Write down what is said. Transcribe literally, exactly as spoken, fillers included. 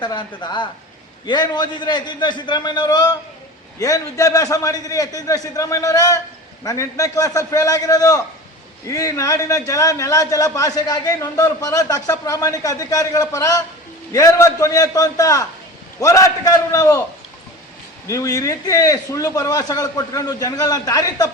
ತರ ಅಂತದ. ಏನ್ ಓದಿದ್ರೆ ಯತೀಂದ್ರ ಸಿದ್ದರಾಮಯ್ಯನವರು? ಏನ್ ವಿದ್ಯಾಭ್ಯಾಸ ಮಾಡಿದ್ರಿ ಯತೀಂದ್ರ ಸಿದ್ದರಾಮಯ್ಯನವರೇ? ನಾನು ಎಂಟನೇ ಕ್ಲಾಸಲ್ಲಿ ಫೇಲ್ ಆಗಿರೋದು. ಈ ನಾಡಿನ ಜಲ, ನೆಲ, ಜಲ, ಭಾಷೆಗಾಗಿ ನೊಂದವ್ರ ಪರ, ದಕ್ಷ ಪ್ರಾಮಾಣಿಕ ಅಧಿಕಾರಿಗಳ ಪರ ನೇರವಾಗಿ ಧ್ವನಿ ಎತ್ತು ಅಂತ ಹೋರಾಟಗಾರರು ನಾವು. ನೀವು ಈ ರೀತಿ ಸುಳ್ಳು ಭರವಸೆಗಳು ಕೊಟ್ಕೊಂಡು ಜನಗಳನ್ನ ದಾರಿ ತಪ್ಪ.